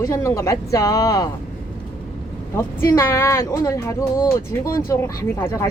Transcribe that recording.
오셨는 거 맞죠? 덥지만 오늘 하루 즐거운 추억 많이 가져가시고.